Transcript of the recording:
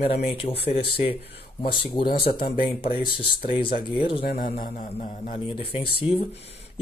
Primeiramente, oferecer uma segurança também para esses três zagueiros, né, na linha defensiva.